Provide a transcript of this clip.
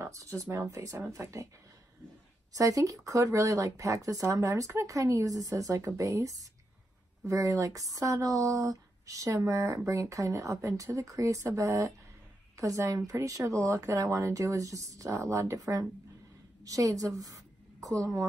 It's just my own face I'm infecting. So I think you could really like pack this on, but I'm just going to kind of use this as like a base. Very like subtle shimmer, bring it kind of up into the crease a bit, because I'm pretty sure the look that I want to do is just a lot of different shades of cool and warm.